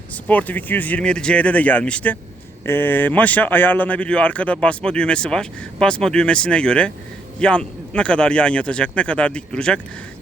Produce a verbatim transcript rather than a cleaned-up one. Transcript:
Sportive iki yüz yirmi yedi C'de de gelmişti. E, maşa ayarlanabiliyor. Arkada basma düğmesi var. Basma düğmesine göre yan, ne kadar yan yatacak, ne kadar dik duracak.